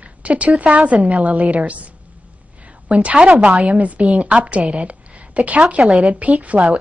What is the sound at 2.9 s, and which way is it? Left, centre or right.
A woman's voice, right.